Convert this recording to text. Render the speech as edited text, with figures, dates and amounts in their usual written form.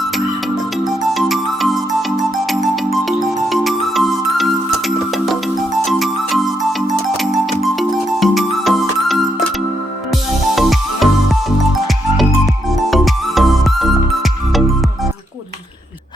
(no speech)